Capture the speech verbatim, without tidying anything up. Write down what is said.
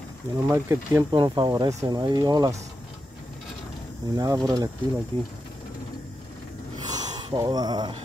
Menos mal que el tiempo nos favorece, no hay olas ni nada por el estilo aquí. Joda.